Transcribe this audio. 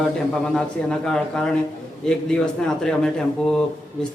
ટેમ્પામાં નાખશે. એના કારણે એક દિવસને આશરે અમે ટેમ્પો.